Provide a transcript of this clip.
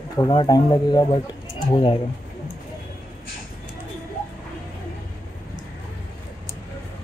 थोड़ा टाइम लगेगा बट हो जाएगा।